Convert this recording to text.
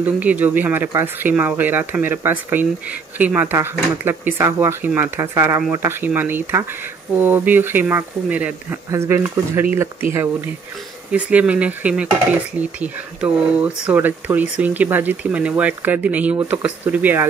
दूँगी। जो भी हमारे पास खीमा वगैरह था, मेरे पास फाइन खीमा था, मतलब पिसा हुआ खीमा था, सारा मोटा खीमा नहीं था। वो भी खीमा को मेरे हस्बैंड को झड़ी लगती है उन्हें, इसलिए मैंने खीमे को पीस ली थी। तो थोड़ी सुई की भाजी थी, मैंने वो ऐड कर दी, नहीं वो तो कस्तूरी भी डाल।